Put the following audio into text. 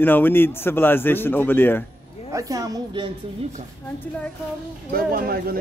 We need civilization over there. I can't move there until you come. Until I come. But what am I going to